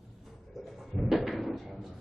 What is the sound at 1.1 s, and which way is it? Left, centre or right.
Cupboard open or close, centre.